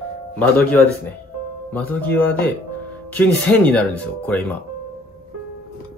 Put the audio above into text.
窓際ですね。窓際で、急に線になるんですよ、これ今。